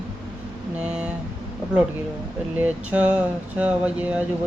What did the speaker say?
ને અપલોડ કર્યો. એટલે 6 વાગે આજુબાજુ.